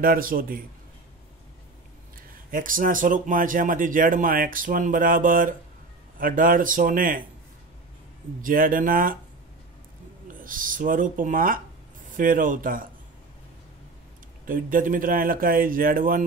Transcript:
1800થી એક્સના સ્વરૂપમાં છે, એમાંથી ઝેડમાં એક્સ વન બરાબર 1800ને ઝેડના સ્વરૂપમાં ફેરવતા, તો વિદ્યાર્થી મિત્રો, અહીં લખાય ઝેડ વન.